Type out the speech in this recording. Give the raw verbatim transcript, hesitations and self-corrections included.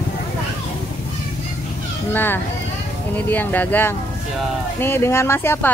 Nah, ini dia yang dagang. Siap. Nih dengan Mas siapa?